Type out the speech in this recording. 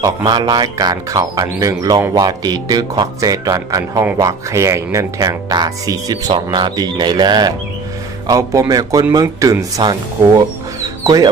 ဢွၵ်ႇမႃးလၢႆးၵၢၼ်ၶၢဝ်ႇဢၼ်ၼိုင်ႈ လွင်ႈဝႃႈတေတိူဝ်းၶွၵ်ႈၸႄႈတွၼ်ႈဢၼ်ႁွင်ႉဝႃႈ ၶယႅင်ႇၼၼ်ႉထႅင်ႈ တႃႇ 42 ၼႃႇတီႇၼႆလႄႈ ဢဝ်ပေႃႈမႄႈၵူၼ်းမိူင်းတိုၼ်ႇသၼ်ႇၵူဝ် ၵူၺ်းဢမ်ႇ